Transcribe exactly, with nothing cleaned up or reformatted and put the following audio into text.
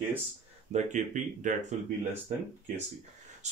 Case the K P that will be less than K C.